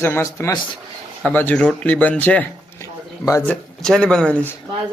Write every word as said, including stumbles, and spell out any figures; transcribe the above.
મસ્ત મસ્ત. આ બાજુ રોટલી બનશે. બાજ છે ની બનવાની છે.